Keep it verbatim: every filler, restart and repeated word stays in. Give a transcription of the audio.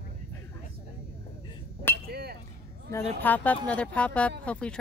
Another pop-up, another pop-up. Hopefully.